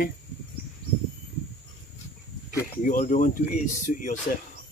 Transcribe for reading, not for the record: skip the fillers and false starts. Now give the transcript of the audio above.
Okay, you all don't want to eat, suit yourself.